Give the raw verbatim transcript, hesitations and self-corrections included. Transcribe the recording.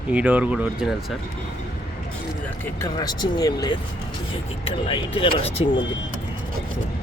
ఈ డోర్ కూడా original sir. ఇది దాకా ఎక్కడ రస్టింగ్ ఏం లేదు. ఇక్కడ లైట్గా రస్టింగ్ ఉంది.